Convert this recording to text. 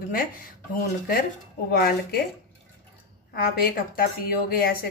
में भून कर उबाल के आप एक हफ्ता पियोगे, ऐसे।